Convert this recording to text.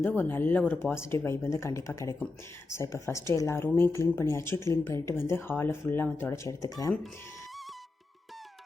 ஒரு நல்ல ஒரு பாசிட்டிவ் வைப் வந்து கண்டிப்பாக கிடைக்கும். ஸோ இப்போ ஃபஸ்ட்டு எல்லா ரூமையும் க்ளீன் பண்ணியாச்சு. க்ளீன் பண்ணிவிட்டு வந்து ஹாலை ஃபுல்லாக வந்து தொடச்சி எடுத்துக்கிறேன்.